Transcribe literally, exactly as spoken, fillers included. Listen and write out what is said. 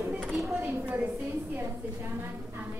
Este tipo de inflorescencia se llaman.